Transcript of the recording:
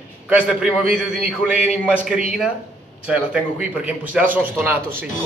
Questo è il primo video di Nicoleni in mascherina. Cioè, la tengo qui perché in possibilità sono stonato secco.